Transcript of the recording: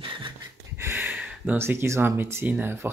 Donc ceux qui sont en médecine,